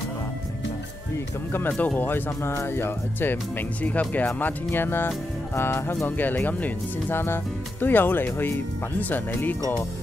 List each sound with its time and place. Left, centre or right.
1.7 s speech: centre